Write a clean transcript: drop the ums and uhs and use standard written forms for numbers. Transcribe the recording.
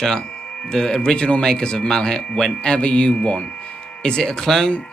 The original makers of Malhet, whenever you want. Is it a clone?